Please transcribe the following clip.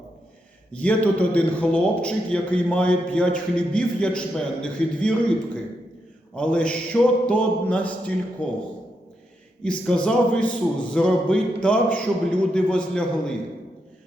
Є тут один хлопчик, який має 5 хлібів ячменних і 2 рибки. Але що то на стількох? І сказав Ісус: зробіть так, щоб люди возлягли.